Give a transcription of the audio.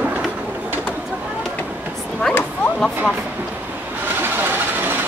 Снимай? Лаф-лаф.